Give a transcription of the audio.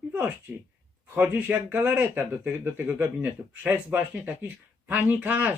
Wchodzisz jak galareta do tego gabinetu przez właśnie takich panikarzy.